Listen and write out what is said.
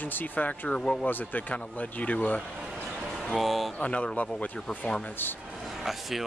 Urgency factor, or what was it that kind of led you to another level with your performance? I feel